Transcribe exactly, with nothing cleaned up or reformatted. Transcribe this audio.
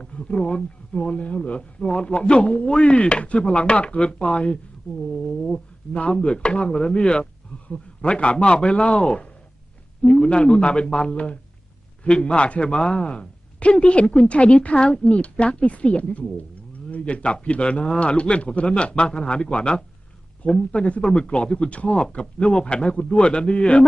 ร้อนร้อนแล้วเหรอร้อนร้อนโอ้ยใช้พลังมากเกินไป โอ้น้ำเดือดคลั่งแล้วนะเนี่ย ไร้กาจมากไหมเล่า เห็นคุณนั่งดูตาเป็นมันเลย ทึ่งมากใช่ไหมะ ทึ่งที่เห็นคุณชายนิ้วเท้าหนีบปลั๊กไปเสียบนะ โถ่ อย่าจับผิดเลยนะลูกเล่นผมเท่านั้นน่ะมาทานอาหารดีกว่านะ ผมตั้งใจซื้อปลาหมึกกรอบที่คุณชอบกับเนื้อวัวแผ่นมาให้คุณด้วยนะเนี่ย